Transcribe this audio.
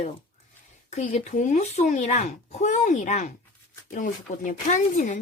이게 도무송이랑 포용이랑 이런 거 있었거든요. 편지는.